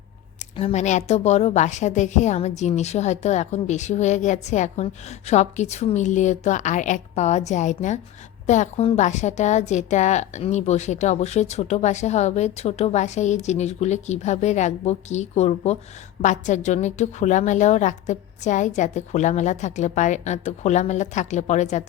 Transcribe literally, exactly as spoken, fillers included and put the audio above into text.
মানে এত বড় বাসা দেখে আমার জিনিসও হয়তো এখন বেশি হয়ে গেছে, এখন সব কিছু মিলিয়ে তো আর এক পাওয়া যায় না। তো এখন বাসাটা যেটা নিব সেটা অবশ্যই ছোট বাসা হবে। ছোট বাসায় এই জিনিসগুলো কিভাবে রাখবো, কি করব, বাচ্চার জন্য একটু খোলামেলাও রাখতে চাই, যাতে খোলামেলা থাকলে পারে, তো খোলামেলা থাকলে পরে যাতে।